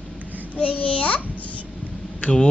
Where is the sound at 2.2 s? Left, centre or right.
Left.